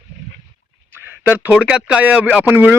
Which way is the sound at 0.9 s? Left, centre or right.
Right.